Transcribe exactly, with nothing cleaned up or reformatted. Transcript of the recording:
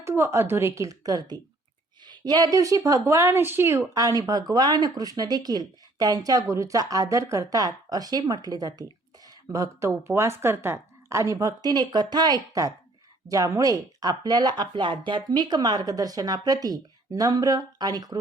अधोरेखित करते. या दिवशी भगवान शिव आणि भगवान कृष्ण देखील त्यांच्या गुरुचा आदर करतात असे म्हटले जाते. भक्त उपवास करतात आणि भक्तीने कथा ऐकतात, ज्यामुळे आपल्याला आपल्या आध्यात्मिक मार्गदर्शनाप्रती नम्र आणि.